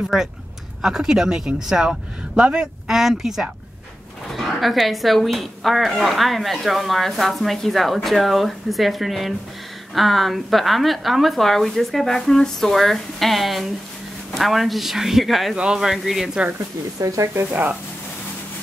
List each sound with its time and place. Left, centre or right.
0.1 s speech: centre
2.9 s speech: centre
4.3 s a woman's voice: centre
15.5 s speech: centre
17.0 s speech: right
17.4 s speech: right